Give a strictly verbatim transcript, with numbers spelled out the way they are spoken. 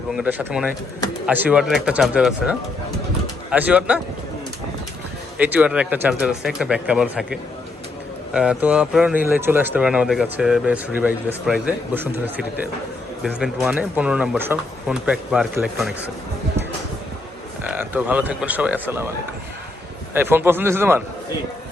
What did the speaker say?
এবং এটার সাথে মনে হয় আশি ওয়াটের একটা চার্জার আছে না? আশি ওয়াট না, এইটি ওয়াটের একটা চার্জার আছে, একটা ব্যাক কাভার থাকে। আহ, তো আপনারা নিলে চলে আসতে পারেন আমাদের কাছে best device best প্রাইসে, বসুন্ধরা সিটিতে, বেসমেন্ট ওয়ানে, পনেরো নম্বর shop, phone pack park ইলেকট্রনিক্সে। তো ভালো থাকবেন সবাই, আসসালামু আলাইকুম। এই ফোন পছন্দ হয়েছে তোমার?